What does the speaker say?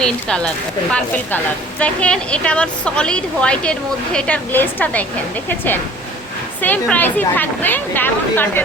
Mint colour, purple colour. দেখেন, এটা আবার সলিড হোয়াইটের মধ্যে, এটার গ্লেজটা দেখেন, দেখেছেন? সেম প্রাইসই থাকবে, ডায়মন্ড কাটের।